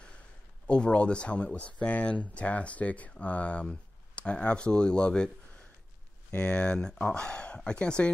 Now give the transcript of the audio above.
Overall, this helmet was fantastic. I absolutely love it. And I can't say